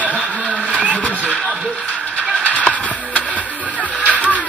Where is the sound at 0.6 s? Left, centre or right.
Right.